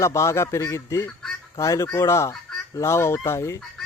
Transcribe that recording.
బాగా పెరిగిద్ది, కాయలు కూడా లావు అవుతాయి.